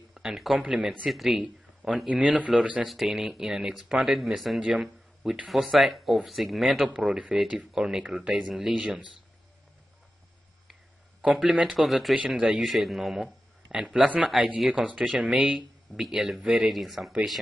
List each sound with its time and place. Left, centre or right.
0.1 s speech: centre
1.4 s a sound: centre
2.0 s speech: centre
2.9 s speech: centre
10.7 s a sound: centre
11.9 s speech: centre